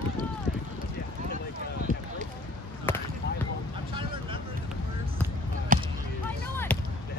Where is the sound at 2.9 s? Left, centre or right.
Centre.